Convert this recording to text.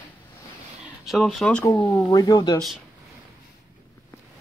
So let's go review this.